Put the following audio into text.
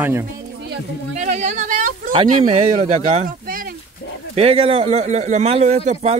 Años. Pero yo no veo fruta. Año y medio los de acá. Fíjate que lo malo de estos palos.